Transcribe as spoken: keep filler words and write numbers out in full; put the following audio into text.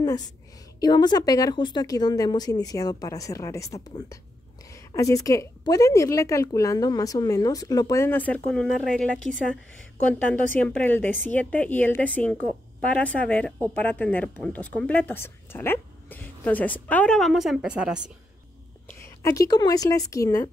Y vamos a pegar justo aquí donde hemos iniciado para cerrar esta punta. Así es que pueden irle calculando más o menos, lo pueden hacer con una regla quizá, contando siempre el de siete y el de cinco para saber o para tener puntos completos, ¿sale? Entonces, ahora vamos a empezar así. Aquí como es la esquina,